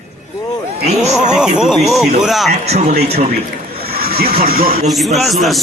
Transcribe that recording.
এই শটে কিন্তু ছিল 100 বলেই ছবি। G for goal, goalkeeper Suraj Das.